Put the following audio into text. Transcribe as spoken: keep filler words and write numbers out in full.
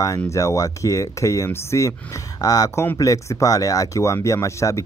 Uwanja wa K M C uh, Complex pale akiwaambia mashabiki.